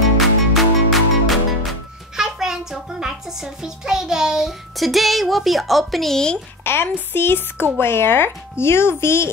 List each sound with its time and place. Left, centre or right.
0.2 s music: centre
6.6 s speech: left